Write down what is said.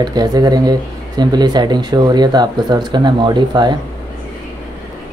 कैसे करेंगे, simply setting show हो रही है तो आपको सर्च करना है मॉडिफाई।